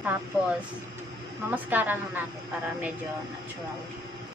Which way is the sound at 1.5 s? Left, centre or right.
Centre.